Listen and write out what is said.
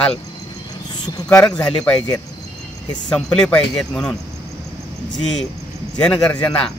हाल सुखकारक झाले पाहिजेत, हे संपले पाहिजेत म्हणून जी जनगर्जना.